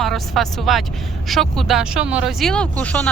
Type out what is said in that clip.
Розфасувати, що куди, що в морозиловку, що на.